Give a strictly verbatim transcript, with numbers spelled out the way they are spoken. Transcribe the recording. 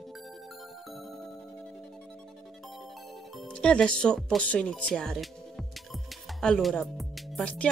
E adesso posso iniziare. Allora, partiamo.